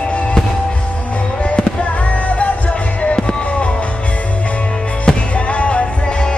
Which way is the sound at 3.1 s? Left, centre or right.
Left.